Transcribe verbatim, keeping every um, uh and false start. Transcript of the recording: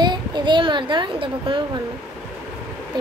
இதே மாதிரி தான் இந்த பக்கமும் பண்ணணும்.